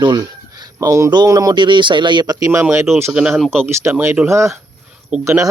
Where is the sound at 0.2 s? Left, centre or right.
Right.